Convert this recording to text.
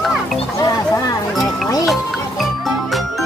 Sana, sana.